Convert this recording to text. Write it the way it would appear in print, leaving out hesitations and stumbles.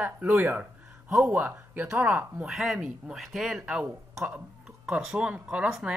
lawyer؟ هو يا ترى محامي محتال أو قرصان قرصنا.